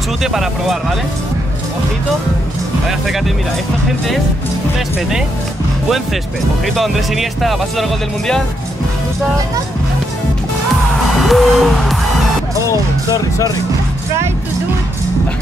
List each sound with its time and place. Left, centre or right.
0.2 s speech: centre
6.6 s speech: centre
10.7 s music: centre
12.6 s speech: left